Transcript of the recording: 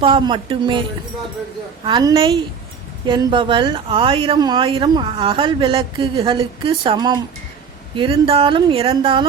மட்டுமே. அன்னை என்பவள் ஆயிரம் ஆயிரம் அகல் விளக்குகளுக்கு சமம். இருந்தாலும் இறந்தாலும்.